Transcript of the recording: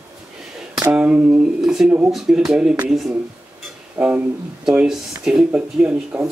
Sind ja hochspirituelle Wesen. Da ist Telepathie eigentlich ganz